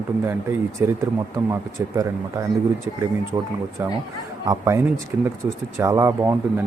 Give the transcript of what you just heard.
ఉంటుంది అంటే ఈ చరిత్ర మొత్తం మాకు చెప్పారనమాట. అందు గురించి ఇక్కడ మేము చూడటానికి వచ్చాము. ఆ పైనుంచి కిందకు చూస్తే చాలా బాగుంటుందండి.